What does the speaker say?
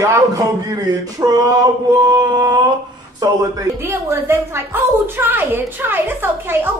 Y'all gonna get in trouble. So what they did was they was like, oh, try it, try it, it's okay. Oh,